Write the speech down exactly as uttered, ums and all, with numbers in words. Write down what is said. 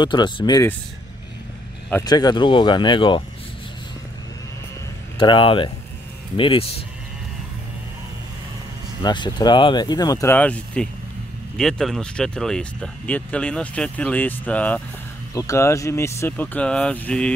Jutros miris, a čega drugoga nego trave. Miris naše trave. Idemo tražiti djetelinu s četiri lista. Djetelina s četiri lista, pokaži mi se, pokaži.